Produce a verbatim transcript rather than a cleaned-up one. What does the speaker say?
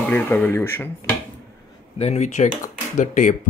Complete revolution. Then we check the tape.